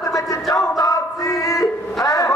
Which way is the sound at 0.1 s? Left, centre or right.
Left.